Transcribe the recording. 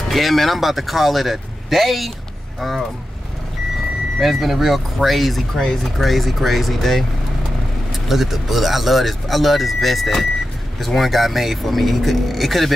Yeah, man, I'm about to call it a day. Man, it's been a real crazy, crazy, crazy, crazy day. Look at the bullet. I love this. I love this vest that this one guy made for me. It could have been.